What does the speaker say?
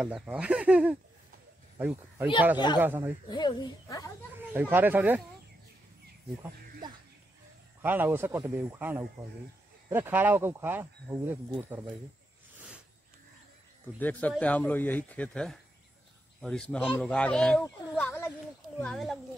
देखो आयु आयु खड़ा सन, आयु खड़ा सन, आयु खड़ा सन रे, उखाड़ उखाड़ ना, वो से कटबे, उखाड़ ना, उखाड़ गई। अरे खड़ा होकर उखाड़, उरे गोड़ करबै। तो देख सकते हैं हम लोग यही खेत है और इसमें हम लोग आ गए हैं।